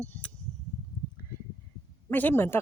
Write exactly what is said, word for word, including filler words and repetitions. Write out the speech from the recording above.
ไม่ใช่เหมือน